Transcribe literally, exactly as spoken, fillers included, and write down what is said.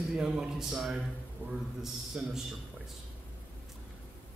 The unlucky side or the sinister place.